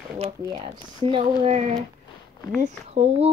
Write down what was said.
Look, we have Snover. This whole